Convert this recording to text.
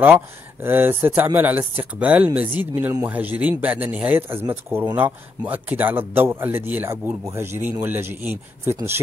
ستعمل على استقبال مزيد من المهاجرين بعد نهاية أزمة كورونا، مؤكد على الدور الذي يلعبه المهاجرين واللاجئين في تنشيط.